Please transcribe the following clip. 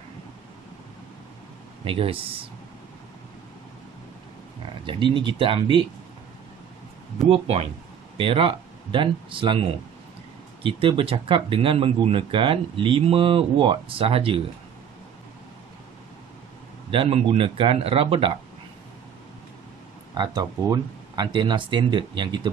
Megahertz. Jadi ni kita ambil 2 point, Perak dan Selangor. Kita bercakap dengan menggunakan 5 watt sahaja dan menggunakan rubber duck ataupun antena standard yang kita